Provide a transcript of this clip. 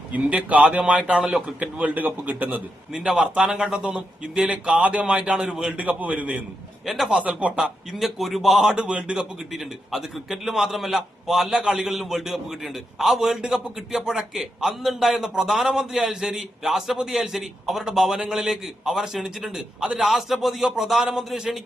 ഇന്ത്യക്ക് ആദ്യമായിട്ടാണല്ലോ cricket world cup കിട്ടുന്നത്. നിന്റെ വർത്താനം കണ്ടത്തോന്നും ഇന്ത്യയിലേക്ക് ആദ്യമായിട്ടാണ് ഒരു വേൾഡ് കപ്പ് വരുന്നതെന്ന്. എന്റെ ഫസൽ പൊട്ട, ഇന്ത്യക്ക് ഒരുപാട് വേൾഡ് കപ്പ് കിട്ടിയിട്ടുണ്ട്. അത് ക്രിക്കറ്റിൽ മാത്രമല്ല, പല കളികളിലും വേൾഡ് കപ്പ് കിട്ടിയിട്ടുണ്ട്. ആ വേൾഡ് കപ്പ് കിട്ടിയപ്പോഴൊക്കെ അന്നുണ്ടായിരുന്ന പ്രധാനമന്ത്രി ആയാലും ശരി, രാഷ്ട്രപതി ആയാലും ശരി, അവരുടെ ഭവനങ്ങളിലേക്ക് അവരെ ക്ഷണിച്ചിട്ടുണ്ട്. അത് രാഷ്ട്രപതിയോ പ്രധാനമന്ത്രിയോ.